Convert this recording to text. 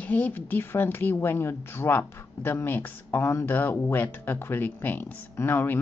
Behave differently when you drop the mix on the wet acrylic paints. Now